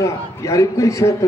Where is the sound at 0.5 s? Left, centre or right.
Left.